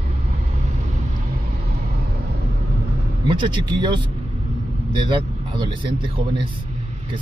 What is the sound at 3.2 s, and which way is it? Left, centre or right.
Speech, centre.